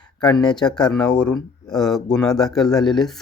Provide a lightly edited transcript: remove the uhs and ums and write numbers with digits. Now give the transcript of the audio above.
काढण्याच्या कारणावरून गुन्हा दाखल झालेले.